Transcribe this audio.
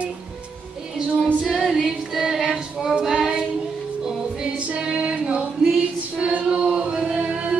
Is onze liefde echt voorbij? Of is er nog niets verloren?